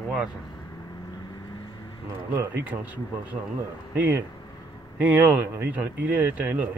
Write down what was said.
Watch him. Look, he come swoop up something. Look, he on it. He trying to eat everything. Look,